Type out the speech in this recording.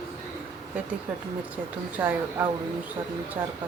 हे तिखट मिरच्या तुमच्या आवडीनुसार मी 4-5.